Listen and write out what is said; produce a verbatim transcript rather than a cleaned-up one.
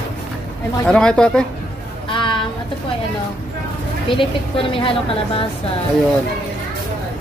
Ay, Ano nga ito, ate? Um, ito po ay ano, pilipit po na may halong kalabasa. Ayun.